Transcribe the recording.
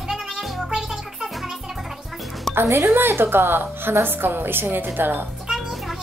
自分の悩みを恋人に隠さずお話しすることができますか？あ、寝る前とか話すかも、一緒に寝てたら。時間にいつも